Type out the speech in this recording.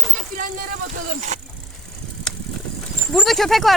Frenlere bakalım. Burada köpek var.